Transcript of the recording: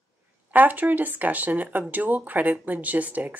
After a discussion of dual credit logistics,